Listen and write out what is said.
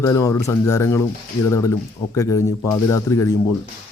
ഏതായാലും അവരുടെ സഞ്ചാരങ്ങളും ഇരതേടലും ഒക്കെ കഴിഞ്ഞ് പാതിരാത്രി കഴിയുമ്പോൾ.